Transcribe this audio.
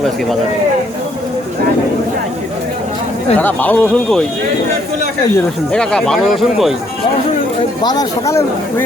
আজকে বাজারে। কাকা, ভালো রসুন কই? এ কাকা, ভালো রসুন কই? বাজার সকালে।